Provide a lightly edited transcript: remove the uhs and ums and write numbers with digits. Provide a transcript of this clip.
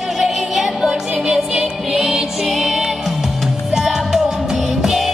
Уже и нет больше веских причин. Запомни.